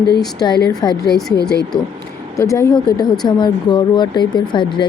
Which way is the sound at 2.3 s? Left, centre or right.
Centre.